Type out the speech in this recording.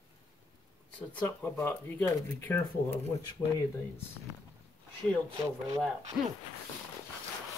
So it's something about you got to be careful of which way these shields overlap.